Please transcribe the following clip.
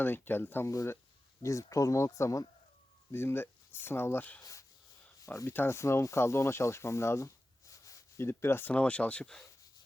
Denk geldi. Tam böyle gezip tozmalık zaman. Bizim de sınavlar var. Bir tane sınavım kaldı, ona çalışmam lazım. Gidip biraz sınava çalışıp.